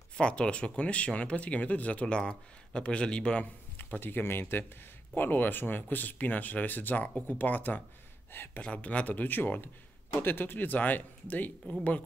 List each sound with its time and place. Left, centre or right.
0.2 s speech: centre
3.7 s speech: left
8.6 s speech: centre